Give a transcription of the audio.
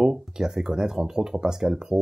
qui a fait connaître entre autres Pascal Praud.